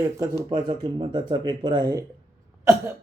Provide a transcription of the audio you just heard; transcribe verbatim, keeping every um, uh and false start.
एकच रुपयाचा किंमताचा पेपर आहे.